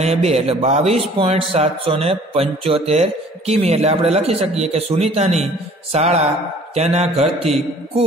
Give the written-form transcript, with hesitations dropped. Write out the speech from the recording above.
2, એટલે 22.775 કિમી. એટલે આપણે લખી શકીએ કે સુનીતાની શાળા તેના ઘરથી કુલ.